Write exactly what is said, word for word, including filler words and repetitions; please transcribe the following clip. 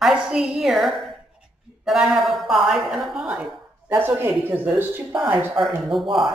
I see here that I have a five and a five. That's okay because those two fives are in the Y.